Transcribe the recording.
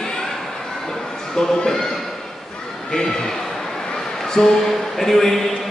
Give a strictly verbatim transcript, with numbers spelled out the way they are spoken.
Don't open. Okay? So, anyway,